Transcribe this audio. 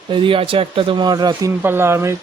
এদিকে আছে একটা তোমার তিন পাল্লা আলমারি।